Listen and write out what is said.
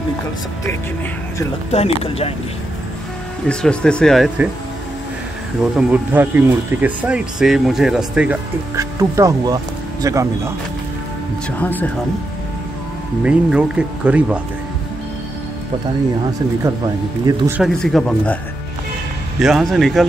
निकल सकते हैं कि नहीं, मुझे लगता है निकल जाएंगे। इस रास्ते से आए थे, गौतम बुद्धा की मूर्ति के साइड से मुझे रास्ते का एक टूटा हुआ जगह मिला, जहाँ से हम मेन रोड के करीब आ गए। पता नहीं यहाँ से निकल पाएंगे। ये दूसरा किसी का बंगला है। यहाँ से निकल।